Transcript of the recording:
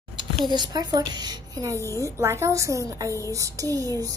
Okay, this is part 4, and like I was saying, I used to use